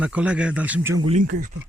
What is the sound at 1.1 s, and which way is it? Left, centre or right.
Speech, right.